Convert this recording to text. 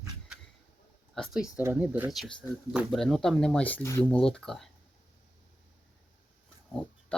А з тої сторони, до речі, все добре. Ну, там немає слідів молотка. От.